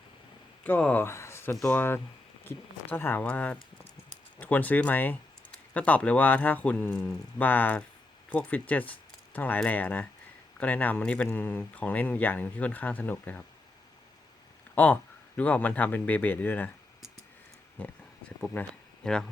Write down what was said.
ก็ส่วนตัวคิดถ้าถามว่า ควรซื้อไหม ก็ตอบเลยว่าถ้าคุณบ้าพวก fidget ทั้งหลายแหล่นะ ก็แนะนำอันนี้เป็นของเล่นอย่างหนึ่งที่ค่อนข้างสนุกเลยครับ อ้อรู้เปล่ามันทำเป็นเบเบดด้วยนะ เนี่ยเสร็จปุ๊บนะ เห็นไหม?